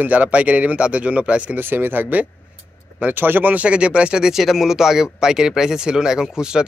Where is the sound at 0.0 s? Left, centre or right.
Right.